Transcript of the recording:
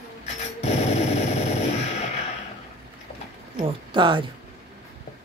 Otário.